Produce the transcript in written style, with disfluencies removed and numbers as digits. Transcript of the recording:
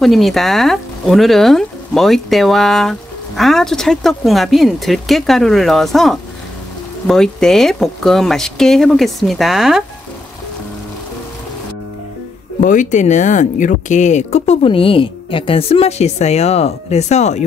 입니다. 오늘은 머위대와 아주 찰떡궁합인 들깨가루를 넣어서 머위대 볶음 맛있게 해보겠습니다. 머위대는 이렇게 끝부분이 약간 쓴맛이 있어요. 그래서 이